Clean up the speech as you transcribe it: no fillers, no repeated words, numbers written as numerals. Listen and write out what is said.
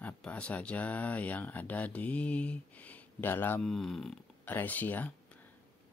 Apa saja yang ada di dalam resi ya.